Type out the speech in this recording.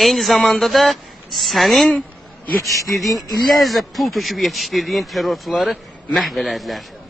Eyni zamanda da sənin yetişdirdiyin, illərcə pul töküb yetişdirdiyin terrorçuları məhv elədilər.